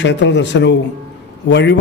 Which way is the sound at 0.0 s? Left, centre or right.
Left.